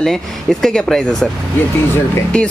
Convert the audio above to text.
इसका क्या प्राइस है सर? ये 30 रुपये। 30।